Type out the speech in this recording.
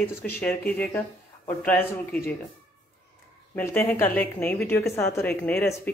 तो उसको शेयर कीजिएगा और ट्राई ज़रूर कीजिएगा। मिलते हैं कल एक नई वीडियो के साथ और एक नई रेसिपी।